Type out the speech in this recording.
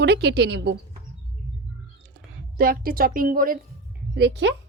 করে কেটে নেব। তো একটি চপিং বোর্ডে রেখে।